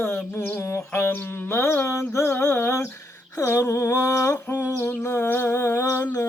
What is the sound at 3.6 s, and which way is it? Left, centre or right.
Humming, left.